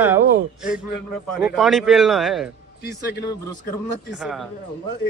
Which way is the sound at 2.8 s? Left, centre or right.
Left.